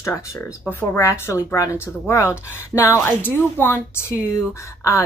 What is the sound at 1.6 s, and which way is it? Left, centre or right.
Speech, left.